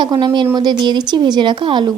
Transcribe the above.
এখন আমি এর মধ্যে দিয়ে দিচ্ছি ভেজে রাখা আলু।